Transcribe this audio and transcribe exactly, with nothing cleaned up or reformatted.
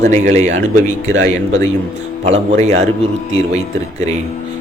சோதனைகளை அனுபவிக்கிறாய் என்பதையும் பலமுறை அறிவுறுத்தி வைத்திருக்கிறேன்.